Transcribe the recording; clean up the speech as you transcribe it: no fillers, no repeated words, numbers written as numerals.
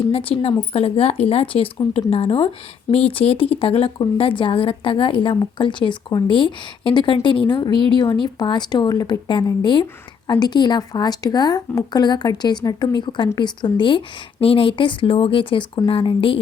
చిన్న చిన్న ముక్కలుగా ఇలా చేసుకుంటున్నాను. మీ చేతికి తగలకుండా జాగ్రత్తగా ఇలా ముక్కలు చేసుకోండి. ఎందుకంటే నేను వీడియోని ఫాస్ట్ ఓవర్లో పెట్టానండి, అందుకే ఇలా ఫాస్ట్గా ముక్కలుగా కట్ చేసినట్టు మీకు కనిపిస్తుంది. నేనైతే స్లోగా చేసుకున్నానండి.